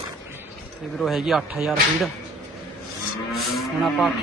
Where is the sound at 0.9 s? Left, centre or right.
Centre.